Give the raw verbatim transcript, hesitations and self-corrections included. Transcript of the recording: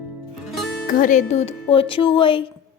ઘરે દૂધ ઓછું હોય.